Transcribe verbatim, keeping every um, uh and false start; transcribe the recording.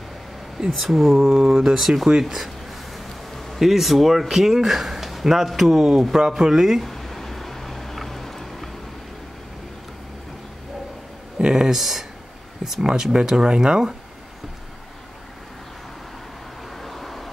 It's uh, the circuit is working, not too properly. Yes, it's much better right now.